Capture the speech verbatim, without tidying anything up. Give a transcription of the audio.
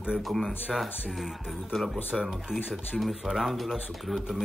Antes de comenzar, si te gusta la cosa de noticias, chisme y farándula, suscríbete a mi